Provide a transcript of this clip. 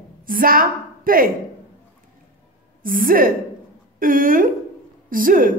Zapper. Z, E, Z.